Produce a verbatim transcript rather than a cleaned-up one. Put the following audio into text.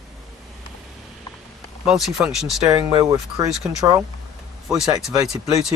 Multifunction steering wheel with cruise control, voice activated Bluetooth.